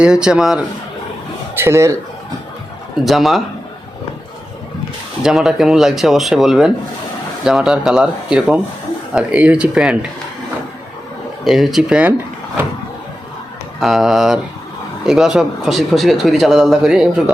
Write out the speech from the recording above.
এই হচ্ছে আমার ছেলের জামা। জামাটা কেমন লাগছে অবশ্যই বলবেন, জামাটার কালার কীরকম। আর এই হচ্ছে প্যান্ট, এই হচ্ছে প্যান্ট। আর এগুলো সব খসি খসি থুই দিচ্ছে আলাদা আলাদা করে। এগুলো।